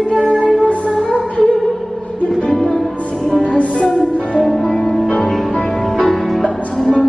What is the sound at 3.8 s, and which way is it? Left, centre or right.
Music, left.